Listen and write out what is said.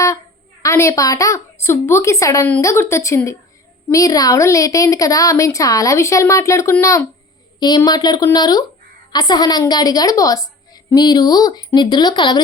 అనే పాట సుబ్బుకి సడన్గా గుర్తొచ్చింది. మీరు రావడం లేట్ అయింది కదా, మేము చాలా విషయాలు మాట్లాడుకున్నాం. ఏం మాట్లాడుకున్నారు? అసహనంగా అడిగాడు బాస్. మీరు నిద్రలో కలవరి.